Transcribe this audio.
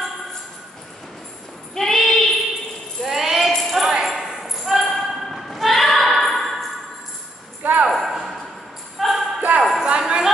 Kitty. Good choice. Go. Go. Run, run.